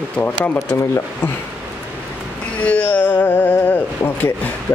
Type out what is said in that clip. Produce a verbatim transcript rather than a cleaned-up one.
തുറക്കാൻ പറ്റുന്നില്ല. ഓക്കെ.